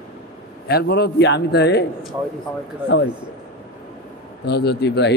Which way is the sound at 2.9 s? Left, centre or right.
Left.